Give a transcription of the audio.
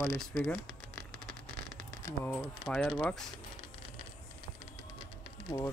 Speaker और fireworks और।